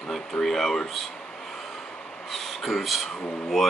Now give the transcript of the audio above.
In like 3 hours. Cause what?